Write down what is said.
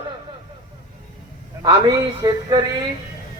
आम्ही शेतकरी.